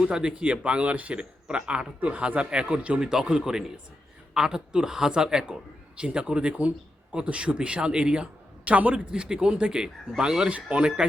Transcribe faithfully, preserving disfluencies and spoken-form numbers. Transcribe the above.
দেখিয়ে বাংলাদেশের প্রায় আটাত্তর হাজার একর জমি দখল করে নিয়েছে। আটাত্তর হাজার একর, চিন্তা করে দেখুন কত সুবিশাল এরিয়া। সামরিক দৃষ্টিকোণ থেকে বাংলাদেশ অনেকটাই।